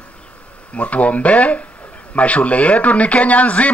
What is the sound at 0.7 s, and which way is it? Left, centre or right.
Speech, left.